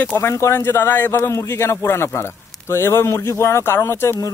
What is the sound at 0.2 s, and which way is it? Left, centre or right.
Speech, left.